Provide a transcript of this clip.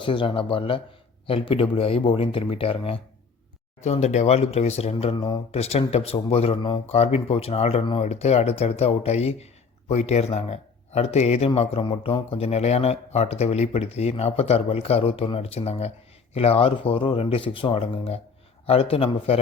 ராணா பாலில் LBW ஆகி bowling திரும்பிட்டாருங்க. அடுத்து வந்து Dewald Brevis 2 ரன்னும், Tristan dubs 9 ரன்னும், Corbin pouch 4 ரன்னும் எடுத்து அடுத்தடுத்து அவுட் ஆகி போயிட்டே இருந்தாங்க. அடுத்து எய்தன் மார்க்ரம் மட்டும் கொஞ்சம் நிலையான ஆட்டத்தை வெளிப்படுத்தி 46 பாலுக்கு 61 அடிச்சிருந்தாங்க. இதில் 6 ஃபோரும் 2 சிக்ஸும் அடங்குங்க. அடுத்து நம்ம.